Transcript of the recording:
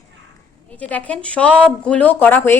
এই যে দেখেন সবগুলো করা হয়ে।